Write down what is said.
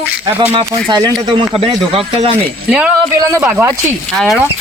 અરે પણ મારો ફોન સાયલેન્ટ હતો, મને ખબર નહીં, ધોકા આપતા હતા અમે. લેડો, પેલા ને ભાગવા જ છી. હા, હેડો.